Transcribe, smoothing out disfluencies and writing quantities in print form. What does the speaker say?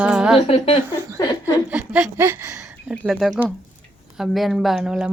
હા, એટલે તો કહું, આ બેન બા ને ઓલા.